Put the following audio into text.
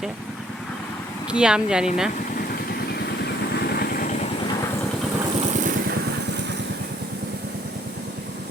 কি আম জানি না।